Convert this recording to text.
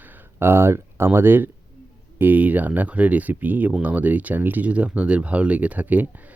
আর আমাদের এই রান্নাঘরের রেসিপি এবং আমাদের এই চ্যানেলটি যদি আপনাদের ভালো লেগে থাকে,